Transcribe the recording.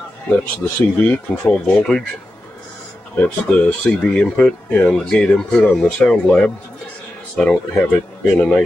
That's the CV, control voltage. That's the CV input and the gate input on the Soundlab. I don't have it in a nice